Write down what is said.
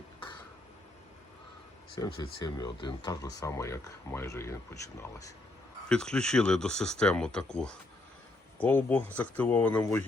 77,1, так же само, як майже і починалося. Підключили до системи таку колбу з активованим вугіллям.